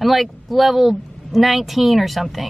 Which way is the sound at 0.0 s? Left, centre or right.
Centre.